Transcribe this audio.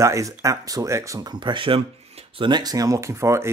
That is absolutely excellent compression. So the next thing I'm looking for